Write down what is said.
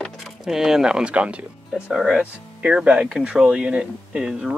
And that one's gone too. SRS airbag control unit is